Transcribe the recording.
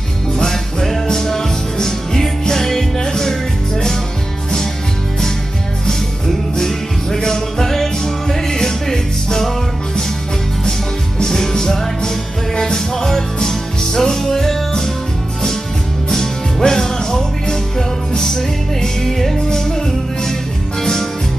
Might win an Oscar, you can't never tell. The movies are gonna make me a big star, 'cause I can play the part so well. Well, I hope you'll come to see me in the movies.